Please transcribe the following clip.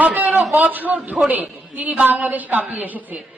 17 বছর ধরে তিনি বাংলাদেশ কাঁপিয়ে এসেছে।